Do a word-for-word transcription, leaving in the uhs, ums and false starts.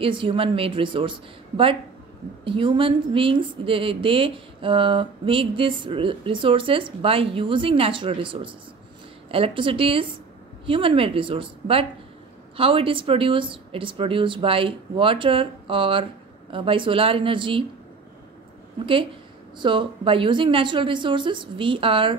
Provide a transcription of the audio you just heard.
Is human made resource, but human beings, they, they uh, make these resources by using natural resources. Electricity is human made resource, but how it is produced? It is produced by water or uh, by solar energy. Okay, so by using natural resources, we are